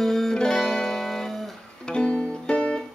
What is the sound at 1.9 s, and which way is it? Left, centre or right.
Music, left.